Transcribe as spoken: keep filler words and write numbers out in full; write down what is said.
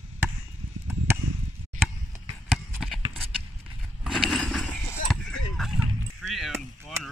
Three and one.